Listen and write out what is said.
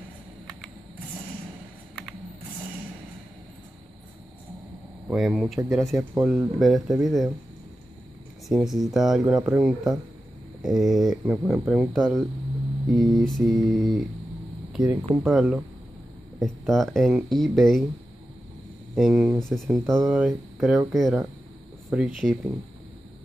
Pues muchas gracias por ver este video. Si necesitas alguna pregunta, me pueden preguntar. Y si quieren comprarlo, está en eBay en $60 creo que era, free shipping.